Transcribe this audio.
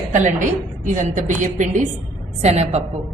చెక్కలండి. ఇదంతా బియ్యపిండి, శనగపప్పు.